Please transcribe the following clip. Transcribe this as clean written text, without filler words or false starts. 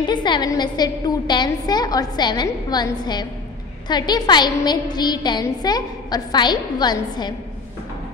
27 में से 2 टेंस है और 7 वंस है। 35 में 3 टेंस है और 5 वंस है।